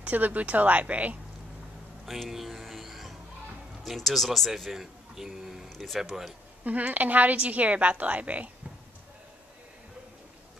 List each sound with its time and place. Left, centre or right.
0.0 s a woman's voice: right
2.0 s music: centre
3.8 s speech: centre
6.6 s a woman's voice: right